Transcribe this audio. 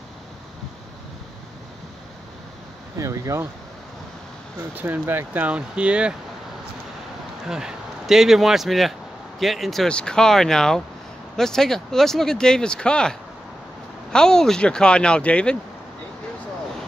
Here we go. We'll turn back down here. David wants me to get into his car now. Let's look at David's car. How old is your car now, David? 8 years old.